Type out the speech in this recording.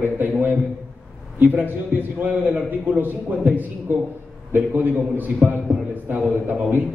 49 y fracción 19 del artículo 55 del Código Municipal para el Estado de Tamaulipas.